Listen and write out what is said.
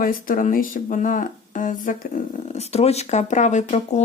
Сторони, щоб вона строчка, правий прокол.